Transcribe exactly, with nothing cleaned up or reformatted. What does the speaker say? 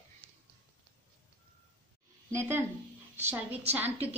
Nathan, shall we chant together?